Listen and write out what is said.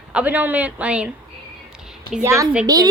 Abone olmayı unutmayın. Bizi Yani destekleyin.